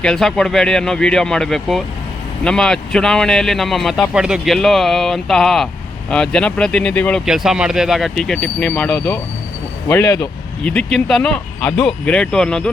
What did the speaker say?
ಕೆಲಸ ಕೊಡಬೇಡಿ ಅನ್ನೋ ವಿಡಿಯೋ ಮಾಡಬೇಕು. ನಮ್ಮ ಚುನಾವಣೆಯಲ್ಲಿ ನಮ್ಮ ಮತ ಪಡೆದು ಗೆಲ್ಲೋ ಅಂತಹ ಜನಪ್ರತಿನಿಧಿಗಳು ಕೆಲಸ ಮಾಡದೇ ಇದ್ದಾಗ ಟೀಕೆ ಟಿಪ್ಪಣಿ ಮಾಡೋದು ಒಳ್ಳೆಯದು. ಇದಕ್ಕಿಂತನೂ ಅದು ಗ್ರೇಟು ಅನ್ನೋದು.